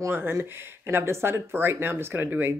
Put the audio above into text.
One, and I've decided for right now I'm just going to do a